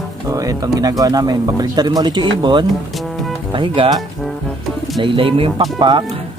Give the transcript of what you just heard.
So itong ginagawa namin, babaligtarin mo ulit yung ibon, pahiga, laylay mo yung pakpak.